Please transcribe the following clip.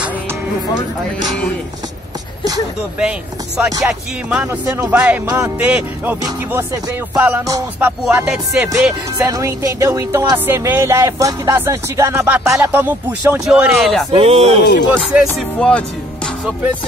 Não fala de comida. Tudo bem, só que aqui, mano, cê não vai manter. Eu vi que você veio falando uns papo até de CV. Cê não entendeu, então assemelha. É funk das antigas na batalha, toma um puxão de orelha. Que você se fode. Sou PC.